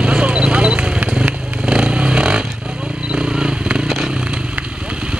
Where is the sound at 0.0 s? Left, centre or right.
Right.